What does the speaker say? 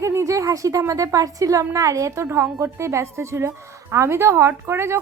নিজেই হাসি থামাতে পারছিলাম না, আর এ তো ঢং করতেই ব্যস্ত ছিল। আমি তো হট করে যখন।